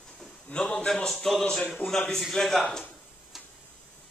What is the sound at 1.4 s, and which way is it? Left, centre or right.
Speech, left.